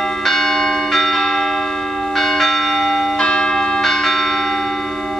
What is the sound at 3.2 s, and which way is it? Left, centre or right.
Church bell, left.